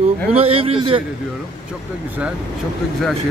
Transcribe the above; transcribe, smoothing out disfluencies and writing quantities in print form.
Buna Evet, ben de evrildi. seyrediyorum. Çok da güzel, çok da güzel şey.